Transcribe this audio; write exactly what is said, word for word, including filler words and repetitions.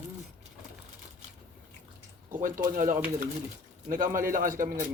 Kukwentuhan nga lang kami ni Reniel eh. Nagkamali lang kasi kami ni.